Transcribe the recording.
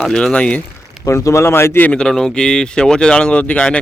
आलेलं नाही आहे. पण तुम्हाला माहिती आहे मित्रांनो की शेवटच्या जाळांवरती काय नाही.